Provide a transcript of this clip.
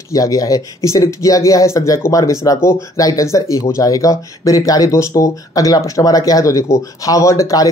किया गया है। किसे नियुक्त किया गया है? संजय कुमार मिश्रा को। Right answer A हो जाएगा। मेरे प्यारे दोस्तों, अगला प्रश्न हमारा क्या है? तो देखो, हार्वर्ड कार्य